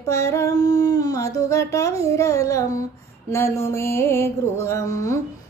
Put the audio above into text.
परं मधुघटविरलं ननु मे गृहं.